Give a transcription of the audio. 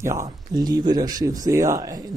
Ja, liebe das Schiff sehr.